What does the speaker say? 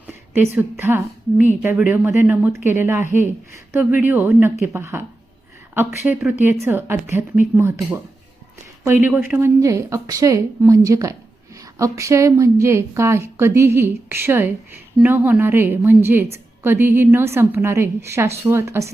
ते सुद्धा मी त्या व्हिडिओमध्ये नमूद केलेलं आहे. तो व्हिडिओ नक्की पहा. अक्षय तृतीयेचं आध्यात्मिक महत्त्व. पहिली गोष्ट म्हणजे अक्षय म्हणजे काय? अक्षय म्हणजे काय? कधीही क्षय न होणारे, म्हणजेच कधीही न संपणारे, शाश्वत.